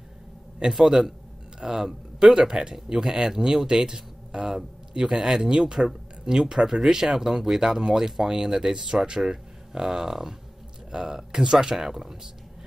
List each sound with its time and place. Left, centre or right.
0.8 s a man's voice: centre